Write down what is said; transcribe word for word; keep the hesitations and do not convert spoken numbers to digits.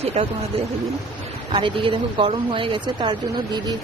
সেটাও তোমাদের দেখিয়ে দিলাম। আর এদিকে দেখো গরম হয়ে গেছে, তার জন্য দিয়ে দিয়েছি।